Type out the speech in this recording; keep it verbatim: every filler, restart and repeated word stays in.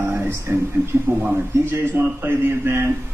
And, and people want to, D Js want to play the event.